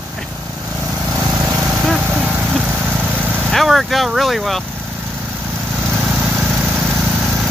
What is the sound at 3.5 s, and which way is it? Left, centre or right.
Speech, centre.